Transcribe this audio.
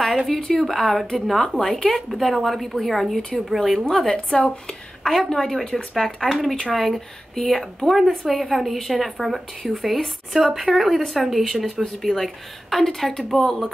Of YouTube did not like it, but then a lot of people here on YouTube really love it. So I have no idea what to expect. I'm going to be trying the Born This Way foundation from Too Faced. So apparently this foundation is supposed to be like undetectable,